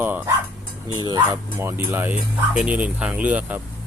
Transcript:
นี่เลยครับมอนดีไลท์เป็นอีกหนึ่งทางเลือกครับ